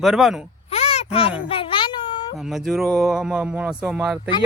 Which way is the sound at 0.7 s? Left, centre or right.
Left.